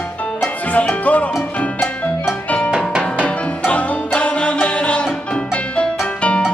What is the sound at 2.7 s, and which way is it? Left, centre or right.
Music, centre.